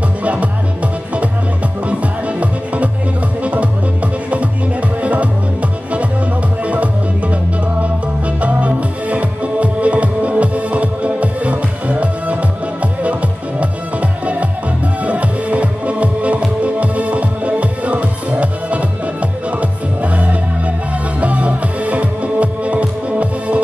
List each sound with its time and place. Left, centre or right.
0.2 s music: right
1.9 s music: right
5.0 s music: right
6.6 s music: right
8.4 s music: right
15.0 s music: right